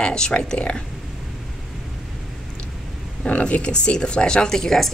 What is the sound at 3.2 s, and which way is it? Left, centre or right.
Speech, left.